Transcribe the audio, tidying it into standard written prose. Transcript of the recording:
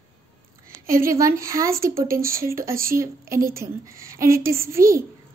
Everyone has the potential to achieve anything, and it is we